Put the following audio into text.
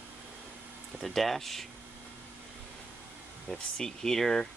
Got the dash. We have seat heater.